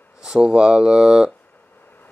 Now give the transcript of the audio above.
Szóval.